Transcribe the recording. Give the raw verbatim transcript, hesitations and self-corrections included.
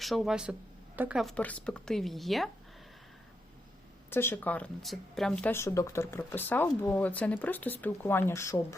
Якщо у вас таке в перспективі є, це шикарно. Це прям те, що доктор прописав, бо це не просто спілкування, щоб.